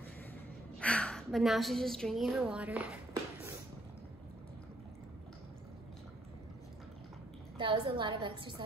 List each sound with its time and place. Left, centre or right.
0.7 s a woman's voice: centre
7.5 s a woman's voice: centre